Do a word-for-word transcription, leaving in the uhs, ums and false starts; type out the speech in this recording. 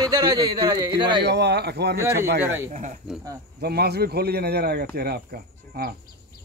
इधर आ जाइए, इधर आ जाइए, इधर आइए। बाबा अखबार में छपाएगा। तो मास्क भी खोल लीजिए, नजर आएगा चेहरा आपका। हाँ।